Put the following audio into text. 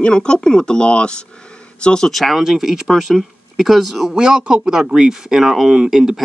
Coping with the loss is also challenging for each person because we all cope with our grief in our own independent